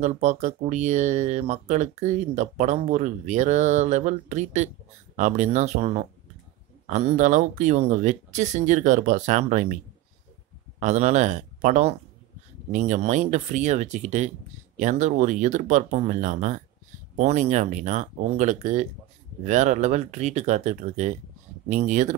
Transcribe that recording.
பார்க்கக்கூடிய மக்களுக்கு இந்த படம் ஒரு வேறு லெவல் ட்ரீட்டு அப்படின்னு தான் சொல்லணும். அந்த அளவுக்கு இவங்க வச்சு செஞ்சுருக்காருப்பா சாம் ரைமி. அதனால் படம் நீங்கள் மைண்டை ஃப்ரீயாக வச்சுக்கிட்டு எந்த ஒரு எதிர்பார்ப்பும் இல்லாமல் போனீங்க அப்படின்னா உங்களுக்கு வேறு லெவல் ட்ரீட்டு காத்துட்ருக்கு. நீங்கள்.